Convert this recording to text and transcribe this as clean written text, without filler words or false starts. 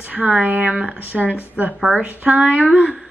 Time since the first time.